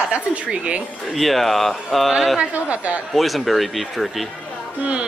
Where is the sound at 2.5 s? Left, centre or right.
Right.